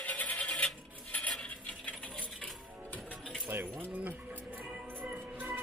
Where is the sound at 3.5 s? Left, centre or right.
Right.